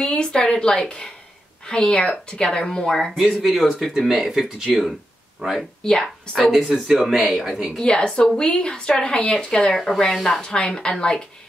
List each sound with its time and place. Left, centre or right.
0.0 s a woman's voice: centre
3.1 s speech: centre
7.8 s a woman's voice: centre
10.4 s a woman's voice: centre